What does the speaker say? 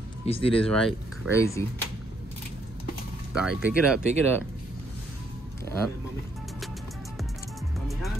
You see this, right? Crazy. All right, pick it up, pick it up. Yep.